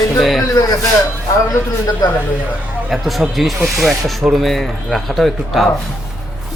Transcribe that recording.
আসলে এত সব জিনিসপত্র একটা শোরুমে রাখাটাও একটু টাফ।